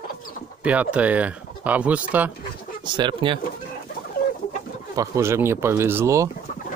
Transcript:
5 августа, серпня. Похоже, мне повезло.